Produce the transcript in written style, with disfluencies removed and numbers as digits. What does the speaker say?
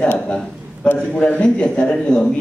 Etapa, particularmente hasta el año